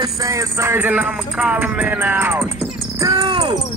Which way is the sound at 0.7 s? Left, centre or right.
Right.